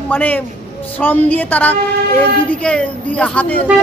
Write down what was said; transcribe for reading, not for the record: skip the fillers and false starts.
মানে শ্রম দিয়ে তারা দিদিকে হাতে।